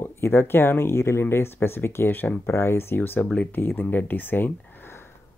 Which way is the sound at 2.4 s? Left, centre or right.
Left.